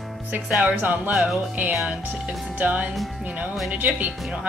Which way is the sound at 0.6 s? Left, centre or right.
Right.